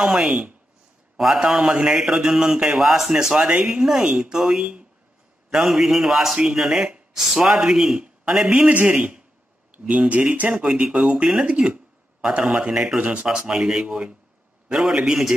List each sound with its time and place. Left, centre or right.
0.0 s speech: centre